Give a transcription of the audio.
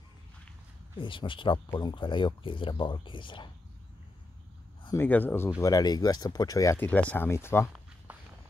És most rappolunk vele jobb kézre, bal kézre. Amíg az udvar elég, ezt a pocsolyát itt leszámítva.